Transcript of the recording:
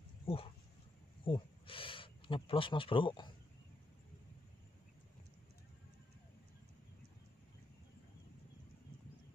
Nyeplos Mas Bro.